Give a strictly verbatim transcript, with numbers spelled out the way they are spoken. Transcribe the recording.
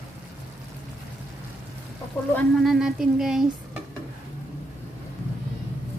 Pakuluan muna natin guys.